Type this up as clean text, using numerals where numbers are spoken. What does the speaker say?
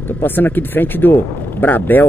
Tô passando aqui de frente do Brabel.